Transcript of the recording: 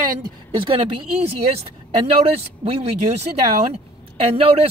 End is going to be easiest, and notice we reduce it down, and notice.